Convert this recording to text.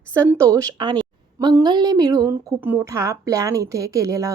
संतोष आणि मंगलने मिळून खूप मोठा प्लॅन इथे केलेला.